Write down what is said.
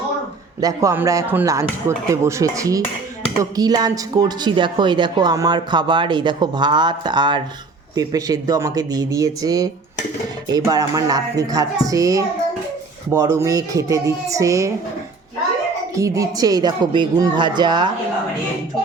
দেখো আমরা এখন লাঞ্চ করতে বসেছি। তো কি লাঞ্চ করছি দেখো, এই দেখো আমার খাবার, এই দেখো ভাত আর পেঁপে সেদ্ধ আমাকে দিয়ে দিয়েছে। এবার আমার নাতনি খাচ্ছে, বড় মেয়ে খেতে দিচ্ছে। কি দিচ্ছে এই দেখো বেগুন ভাজা।